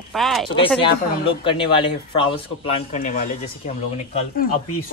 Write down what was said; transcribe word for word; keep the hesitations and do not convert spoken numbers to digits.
Bye. So guys, यहाँ पर हम लोग करने वाले हैं फ्लावर्स को प्लांट करने वाले, जैसे कि हम लोगों ने कल अभी।